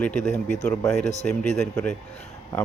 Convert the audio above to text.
দেখেন ভিতর বাইরে সেম ডিজাইন করে।